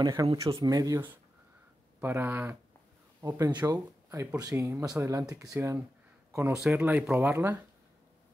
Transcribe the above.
Manejan muchos medios para OpenShow, ahí por si más adelante quisieran conocerla y probarla.